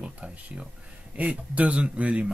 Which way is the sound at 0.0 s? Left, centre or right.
Right.